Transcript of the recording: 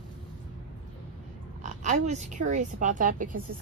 I was curious about that because it's